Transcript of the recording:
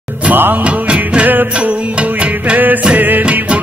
மாங்குயிலே பூங்குயிலே சேதி.